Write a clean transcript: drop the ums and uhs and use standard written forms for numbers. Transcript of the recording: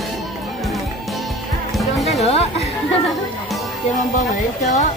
Jom dulu. Dia membawa itu.